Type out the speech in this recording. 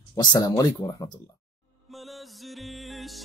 Wassalamu alaikum warahmatullah.